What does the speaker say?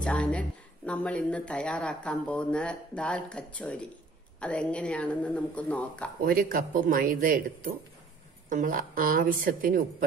Channel. നമ്മൾ ഇന്ന് തയ്യാറാക്കാൻ പോകുന്ന ദാൽ കച്ചോരി അതെങ്ങനെയാണെന്ന് നമുക്ക് നോക്കാം. ഒരു കപ്പ് മൈദ എടുത്തു. നമ്മൾ ആവശ്യത്തിന് ഉപ്പ്.